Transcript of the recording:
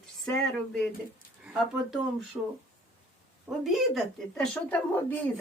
Все робити. А потім що? Обідати? Та що там обідати?